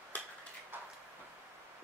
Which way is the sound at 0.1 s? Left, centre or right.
Centre.